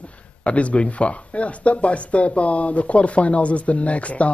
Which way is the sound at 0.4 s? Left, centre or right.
Left.